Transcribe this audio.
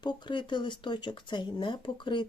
Покритий листочок, цей не покритий.